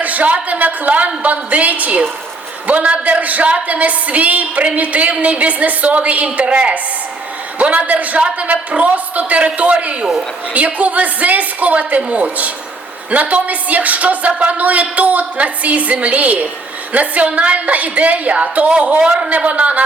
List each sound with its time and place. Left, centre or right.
0.0 s a woman's voice: right